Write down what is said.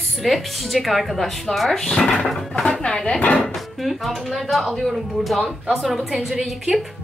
Süre pişecek arkadaşlar. Kapak nerede? Hı? Ben bunları da alıyorum buradan. Daha sonra bu tencereyi yıkayıp